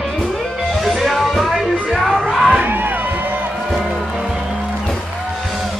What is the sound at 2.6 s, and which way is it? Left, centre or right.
Crowd, right.